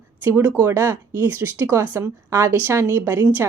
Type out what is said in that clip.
శివుడు కూడా ఈ సృష్టి కోసం ఆ విషాన్ని భరించాడు.